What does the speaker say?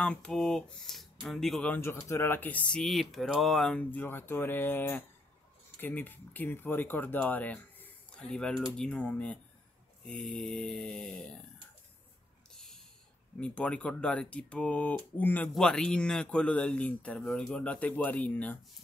Campo, non dico che è un giocatore alla che sì, però è un giocatore che mi può ricordare a livello di nome. E mi può ricordare tipo un Guarin, quello dell'Inter, ve lo ricordate Guarin?